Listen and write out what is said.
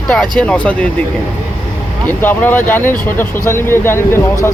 আছে নওশাদের দিকে, কিন্তু আপনারা জানেন, সেটা সোশ্যাল মিডিয়া জানেন যে নওশাদ।